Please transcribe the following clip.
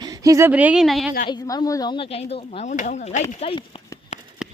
इसे ब्रेक ही नहीं है गाइस, मर जाऊंगा कहीं तो, मर जाऊंगा गाइस गाइस।